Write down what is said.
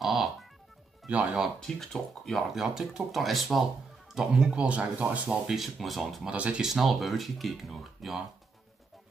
Ah, ja, TikTok. Ja, TikTok, dat is wel, dat moet ik wel zeggen, dat is wel een beetje plezant. Maar daar zit je snel op uitgekeken hoor, ja.